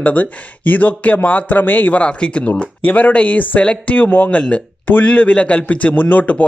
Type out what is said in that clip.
ഇതൊക്കെ മാത്രമേ ഇവർ അർഹിക്കുന്നുള്ളൂ. ഇവരുടെ ഈ സെലക്റ്റീവ് മോങ്ങലിന് പുല്ല് വില കൽപ്പിച്ച് മുന്നോട്ട്.